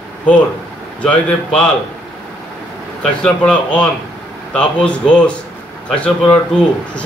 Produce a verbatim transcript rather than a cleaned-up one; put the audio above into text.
Four Joydeb Pal, Kanchrapara one Tapas Ghosh, Kanchrapara two.